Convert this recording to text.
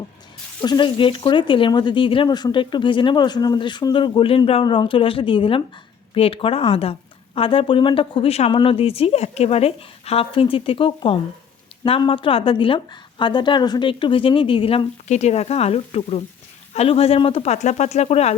রসুনটাকে গ্রেট করে তেলের মধ্যে দিয়ে দিলাম। রসুনটা একটু ভেজে নেবো। রসুনের মধ্যে সুন্দর গোল্ডেন ব্রাউন রঙ চলে আসলে দিয়ে দিলাম গ্রেট করা আদা। আদার পরিমাণটা খুবই সামান্য দিয়েছি, একেবারে হাফ ইঞ্চির থেকেও কম, নাম মাত্র আদা দিলাম। আদাটা রসুনটা একটু ভেজে নিয়ে দিয়ে দিলাম কেটে রাখা আলুর টুকরো। আলু ভাজার মতো পাতলা পাতলা করে আলু।